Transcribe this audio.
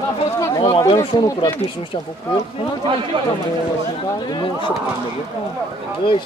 Mamă, aveam și unul cu Rapid și nu știu ce am făcut cu el. Din 98 am băi,